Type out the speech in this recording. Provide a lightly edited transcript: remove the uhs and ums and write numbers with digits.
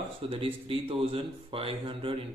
So that is 3500 into